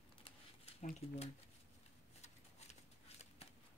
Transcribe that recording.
Monkey board.